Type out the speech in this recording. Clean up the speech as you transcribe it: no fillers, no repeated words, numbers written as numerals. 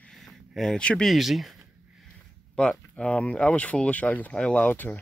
And it should be easy, but I was foolish. I allowed to